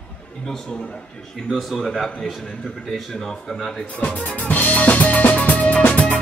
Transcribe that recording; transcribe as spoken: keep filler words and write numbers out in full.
Indo-Soul adaptation. Indo-Soul adaptation, interpretation of Carnatic songs.